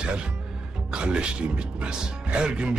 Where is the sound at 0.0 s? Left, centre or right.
Centre.